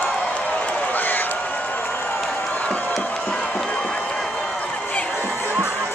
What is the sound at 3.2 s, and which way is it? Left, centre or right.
Crowd, centre.